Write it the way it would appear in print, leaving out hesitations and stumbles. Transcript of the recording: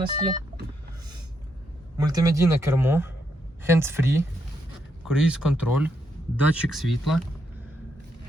Нас є. Мультимедійне кермо, hands-free, круїз-контроль, датчик світла.